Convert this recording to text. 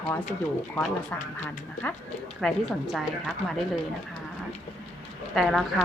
คอร์สจะอยู่คอร์สละ 3,000 นะคะ ใครที่สนใจทักมาได้เลยนะคะ แต่ราคา